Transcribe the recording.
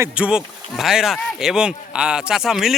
যুবক ভাইয়েরা এবং চাচা মিলে।